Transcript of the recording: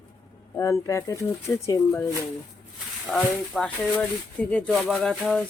এখন প্যাকেট হচ্ছে, চেম্বারে যাবে। আর ওই পাশের বাড়ির থেকে জবা গাঁথা।